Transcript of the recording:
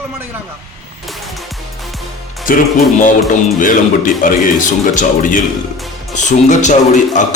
மாட்டேங்கிறாங்க. திருப்பூர் மாவட்டம் வேலம்பட்டி அருகே சுங்கச்சாவடியில் சுங்கச்சாவடி.